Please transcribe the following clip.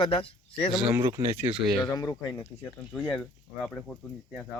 કદાચ છે જમરૂખ? જમરૂખ નથી જોઈએ. જમરૂખ નથી છે, તમે જોઈ આવ્યો. હવે આપણે ખોટું ત્યાં.